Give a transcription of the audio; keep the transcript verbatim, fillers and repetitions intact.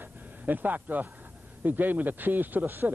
In fact, uh, he gave me the keys to the city.